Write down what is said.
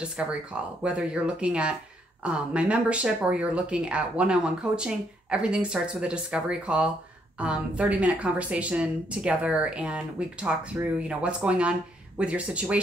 Discovery call. Whether you're looking at my membership or you're looking at one-on-one coaching, everything starts with a discovery call, 30-minute conversation together, and we talk through, what's going on with your situation.